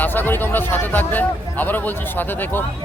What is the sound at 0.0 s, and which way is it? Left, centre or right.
Speech, left.